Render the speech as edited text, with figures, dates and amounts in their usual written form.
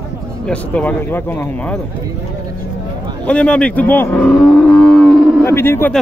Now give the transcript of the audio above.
E essa tua vaca aqui, vacão arrumado. Bom dia, meu amigo, tudo bom? Tá pedindo quanto?